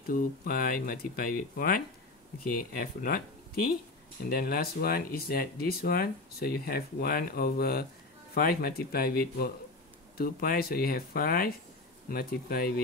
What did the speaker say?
2 pi multiply with 1, okay, F naught t. And then last one is that this one, so you have 1 over 5 multiplied with 2 pi, so you have 5 multiplied with